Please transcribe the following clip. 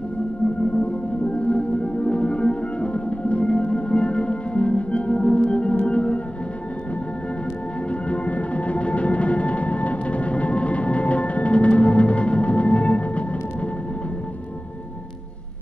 (no speech)